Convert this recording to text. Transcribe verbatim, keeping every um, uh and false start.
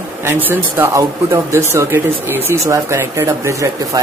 And since the output of this circuit is A C, so I have connected a bridge rectifier.